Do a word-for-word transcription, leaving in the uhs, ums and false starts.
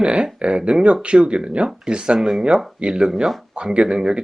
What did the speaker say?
예, 능력 키우기는요, 일상 능력, 일 능력, 관계 능력이.